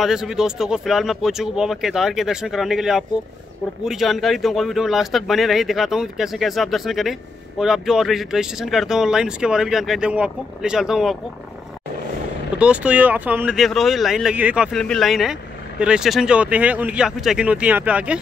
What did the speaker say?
सभी दोस्तों को। फिलहाल मैं पहुंच चुका हूँ बाबा केदार के दर्शन कराने के लिए आपको, और पूरी जानकारी दूंगा वीडियो में, लास्ट तक बने रहे। दिखाता हूँ कैसे कैसे आप दर्शन करें और आप जो रजिस्ट्रेशन करते हो ऑनलाइन उसके बारे में जानकारी दूंगा आपको, ले चलता हूँ आपको। तो दोस्तों ये आप सामने देख रहे हो, ये लाइन लगी हुई, काफ़ी लंबी लाइन है। ये रजिस्ट्रेशन जो होते हैं उनकी आपकी चेकिंग होती है यहाँ पे आके।